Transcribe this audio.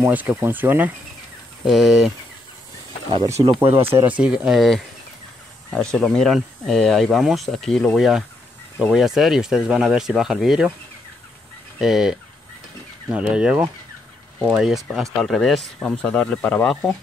Es que funciona. A ver si lo puedo hacer así. A ver si lo miran. Ahí vamos. Aquí lo voy a hacer y ustedes van a ver si baja el vidrio. No le llego. O ahí es hasta al revés. Vamos a darle para abajo.